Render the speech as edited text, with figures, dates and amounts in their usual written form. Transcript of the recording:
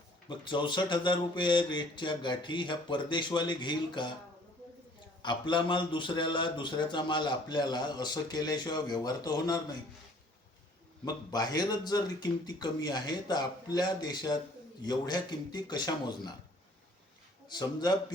मग 64,000 रुपये रेटच्या गाठी ह्या परदेशवाले घेईल का? आपला माल दुसऱ्याला, दुसऱ्याचा माल आपल्याला, असं केल्याशिवाय व्यवहार तर होणार नाही. मग बाहेरच जर किमती कमी आहे तर आपल्या देशात एवढ्या किमती कशा मोजणार? समजा.